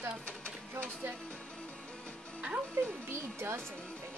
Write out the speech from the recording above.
Stuff, the control stick. I don't think B does anything.